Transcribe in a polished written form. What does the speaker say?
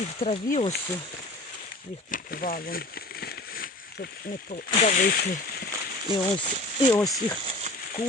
В траві ось їх тут валом, щоб не подавити. І ось їх.